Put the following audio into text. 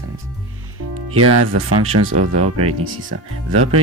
Here are the functions of the operating system. The